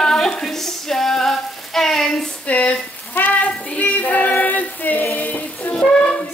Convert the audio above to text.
Alkışa en Stef. Happy birthday to.